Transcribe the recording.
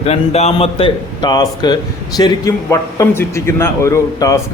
രണ്ടാമത്തെ ടാസ്ക് ശരിക്കും വട്ടം ചുറ്റിക്കുന്ന ഒരു ടാസ്ക്.